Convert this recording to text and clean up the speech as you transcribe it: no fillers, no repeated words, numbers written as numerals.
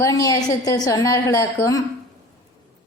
உபன்யாசத்தில் சொன்னார்களாக்கும்.